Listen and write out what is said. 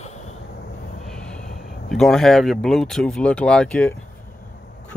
You're going to have your Bluetooth look like it.